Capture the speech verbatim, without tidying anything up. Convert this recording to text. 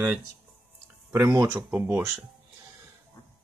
Блядь, примочок побольше.